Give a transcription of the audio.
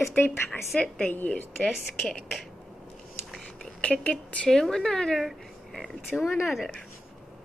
If they pass it, they use this kick. They kick it to another and to another.